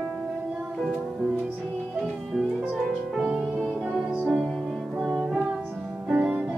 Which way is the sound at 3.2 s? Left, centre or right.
Right.